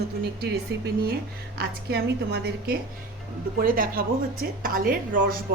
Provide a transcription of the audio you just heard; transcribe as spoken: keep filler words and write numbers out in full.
নতুন একটি রেসিপি নিয়ে। আজকে আমি তোমাদেরকে করে দেখাবো হচ্ছে তালের রস।